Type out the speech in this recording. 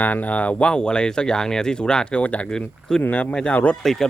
านว่าวอะไรสักอย่างเนี่ยที่สุราษฎร์เขาก็จัดขึ้นนะครับแม่เจ้ารถติดกัน